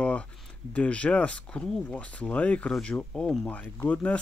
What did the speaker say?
Dėžes, krūvos laikrodžių, oh my goodness.